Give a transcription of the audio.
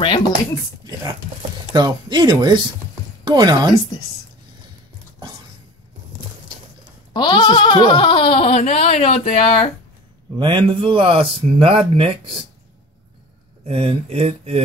Ramblings. Yeah. So, anyways, going on. What is this? Oh, this is cool. Now I know what they are. Land of the Lost, Nodniks. And it